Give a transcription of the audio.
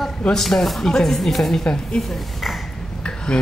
What's that? Ethan, Ethan, Ethan. Ethan.